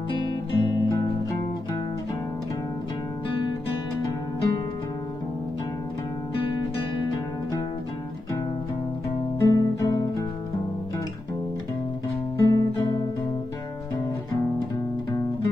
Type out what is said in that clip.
(no speech)